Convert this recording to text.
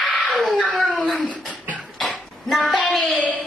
Nang Penny!